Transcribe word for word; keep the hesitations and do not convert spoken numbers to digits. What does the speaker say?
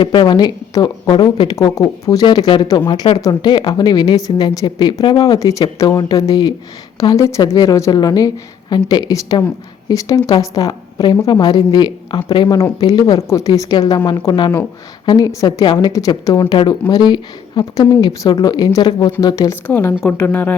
చెప్పావని తో గొడవ పెట్టుకోకు, పూజారి గారితో మాట్లాడుతుంటే అవని వినేసింది అని చెప్పి ప్రభావతి చెప్తూ ఉంటుంది. కాలేజ్ చదివే రోజుల్లోనే అంటే ఇష్టం, ఇష్టం కాస్త ప్రేమగా మారింది. ఆ ప్రేమను పెళ్లి వరకు తీసుకెళ్దాం అనుకున్నాను అని సత్య అవనికి చెప్తూ ఉంటాడు. మరి అప్కమింగ్ ఎపిసోడ్లో ఏం జరగబోతుందో తెలుసుకోవాలనుకుంటున్నారా?